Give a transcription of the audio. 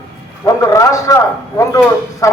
ಒಂದು ರಾಷ್ಟ್ರ, ಒಂದು.